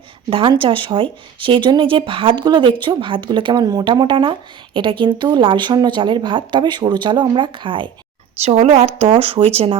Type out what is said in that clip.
ধান চাষ হয়, সেই জন্য যে ভাতগুলো দেখছো, ভাতগুলো কেমন মোটা মোটা না, এটা কিন্তু লাল স্বর্ণ চালের ভাত, তবে সরু চালও আমরা খাই। চলো আর তর সইছে না।